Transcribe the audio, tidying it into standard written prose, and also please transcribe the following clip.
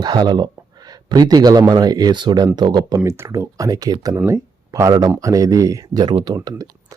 సంఘాలలో ప్రీతిగల మన యేసుడెంతో గొప్ప మిత్రుడు అనే కీర్తనని పాడడం అనేది జరుగుతూ ఉంటుంది.